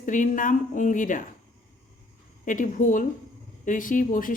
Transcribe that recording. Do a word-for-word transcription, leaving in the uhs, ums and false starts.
স্ত্রীর নাম অঙ্গিরা, এটি ভুল। ঋষি বশিষ্ঠ।